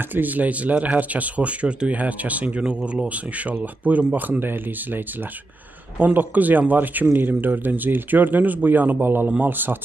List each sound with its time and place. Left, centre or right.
0.1 s speech: right